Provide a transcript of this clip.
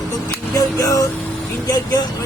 ต้องกินเยอะๆกินเยอะๆ